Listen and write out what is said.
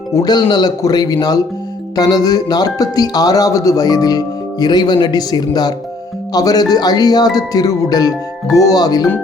உடல் நலக்குறைவினால் தனது 46வது வயதில் இறைவனடி சேர்ந்தார். அவரது அழியாத திருவுடல் கோவாவிலும்.